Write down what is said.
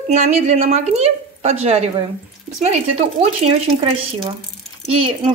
На медленном огне поджариваем. Посмотрите, это очень-очень красиво. И